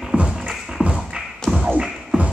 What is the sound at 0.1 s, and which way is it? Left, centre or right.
Music, right.